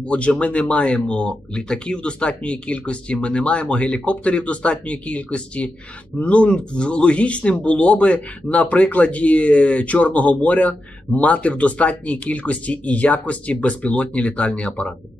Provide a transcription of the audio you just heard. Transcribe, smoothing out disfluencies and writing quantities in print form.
Отже, ми не маємо літаків достатньої кількості, ми не маємо гелікоптерів достатньої кількості. Ну, логічним було би на прикладі Чорного моря мати в достатній кількості і якості безпілотні літальні апарати.